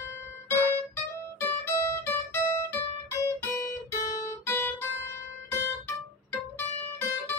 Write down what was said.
(no speech)